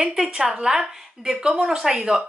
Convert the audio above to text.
Charlar de cómo nos ha ido.